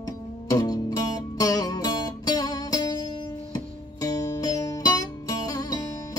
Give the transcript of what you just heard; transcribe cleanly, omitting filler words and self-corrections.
(no speech)